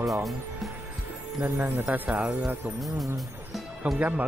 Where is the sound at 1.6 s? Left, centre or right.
Right.